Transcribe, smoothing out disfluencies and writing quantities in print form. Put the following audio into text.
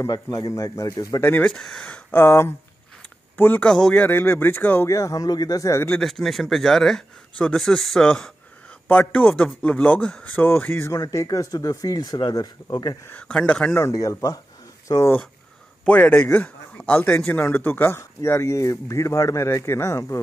Back to Nagin Nayak Narratives. But anyways, पुल का हो गया, रेलवे ब्रिज का हो गया, हम लोग इधर से अगले डेस्टिनेशन पे जा रहे हैं। So this is part 2 of the vlog. So he is gonna take us to the fields rather. Okay, खंड खंड उंडी अल्प. सो पोयडेग आल्त ಎಂಚಿನ ಉಂಡು ತೂಕ. यार ये भीड़ भाड़ में रह के ना।